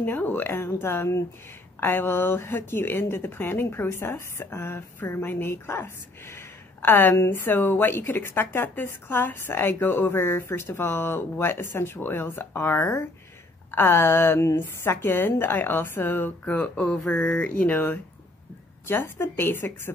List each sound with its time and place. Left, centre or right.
0.0 s speech: left